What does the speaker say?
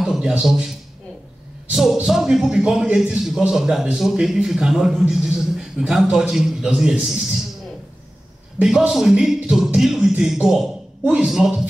Of the assumption. So some people become atheists because of that. They say, okay, if you cannot do this, this, we can't touch him, he doesn't exist. Because we need to deal with a God who is not.